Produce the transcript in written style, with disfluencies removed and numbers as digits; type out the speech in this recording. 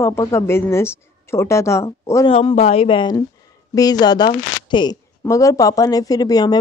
पापा का बिजनेस छोटा था और हम भाई बहन भी ज़्यादा थे, मगर पापा ने फिर भी हमें।